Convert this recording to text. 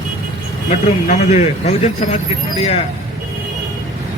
மற்றும் நமது பகுஜன் சமாஜ் கட்சியினுடைய.